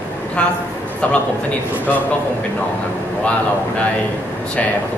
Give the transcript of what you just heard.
ถ้าสำหรับผมสนิทสุดก็คงเป็นน้องครับ เพราะว่าเราได้แชร์ประสบ